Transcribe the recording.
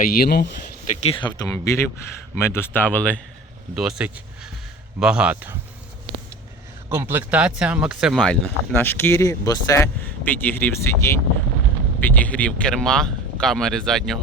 Країну таких автомобілів ми доставили досить багато. Комплектація максимальна. На шкірі, Bose, підігрів сидінь, підігрів керма, камери заднього.